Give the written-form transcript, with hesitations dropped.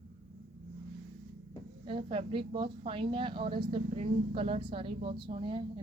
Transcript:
ایہدا فیبرک بہت فائن ہے اور اس دے پرنٹ کلر سارے بہت سوہنے ہے۔